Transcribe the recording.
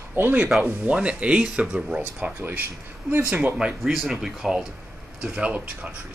Only about 1/8 of the world's population lives in what might reasonably called developed countries.